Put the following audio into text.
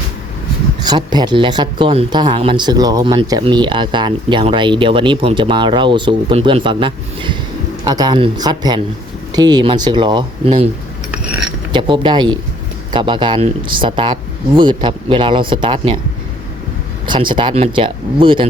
คลัตช์แผ่นและคลัตช์ก้อนถ้าหากมันสึกหรอมันจะมีอาการอย่างไร เดี๋ยววันนี้ผมจะมาเล่าสู่เพื่อนๆฟังนะ อาการคลัตช์แผ่นที่มันสึกหรอ1จะพบได้ กับอาการสตาร์ทวืดครับ เวลาเราสตาร์ทเนี่ย คันสตาร์ทมันจะวืดทัน